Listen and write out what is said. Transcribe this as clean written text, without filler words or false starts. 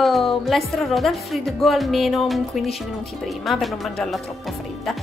La estrarrò dal frigo almeno 15 minuti prima per non mangiarla troppo fredda.